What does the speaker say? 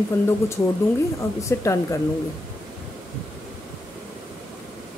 फंदों को छोड़ दूंगी और इसे टर्न कर लूँगी।